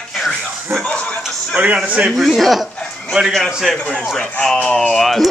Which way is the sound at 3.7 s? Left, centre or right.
Centre.